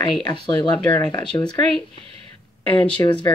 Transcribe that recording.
I absolutely loved her and I thought she was great. And she was very